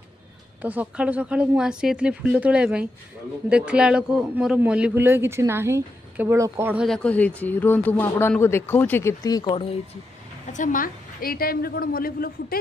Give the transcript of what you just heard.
ତ ସକାଳୁ ସକାଳୁ ମୁଁ ଆସିଯାଇଥିଲି ଫୁଲ ତୋଳିବା ପାଇଁ, ଦେଖିଲା ବେଳକୁ ମୋର ମଲ୍ଲି ଫୁଲ କିଛି ନାହିଁ, କେବଳ କଢ଼ ଯାକ ହେଇଛି। ରୁହନ୍ତୁ, ମୁଁ ଆପଣମାନଙ୍କୁ ଦେଖାଉଛି କେତିକି କଢ଼ ହେଇଛି। ଆଚ୍ଛା ମା, ଏଇ ଟାଇମ୍ରେ କ'ଣ ମଲ୍ଲି ଫୁଲ ଫୁଟେ?